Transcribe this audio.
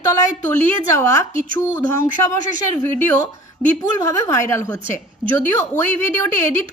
তলায় তলিয়ে যাওয়া কিছু ধ্বংসাবশেষের ভিডিও বিপুলভাবে ভাইরাল হচ্ছে। যদিও ওই ভিডিওটি এডিট।